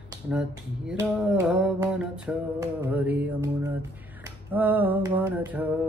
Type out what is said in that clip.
Yamuna Tira Vanachari Yamuna Vanachari.